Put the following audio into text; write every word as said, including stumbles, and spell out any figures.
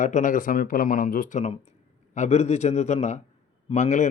ఆటోనగర్ సమీపంలో మనం చూస్తున్నాం. అభివృద్ధి చెందుతున్న మంగళగిరి.